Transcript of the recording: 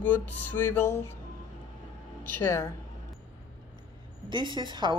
Good swivel chair. This is how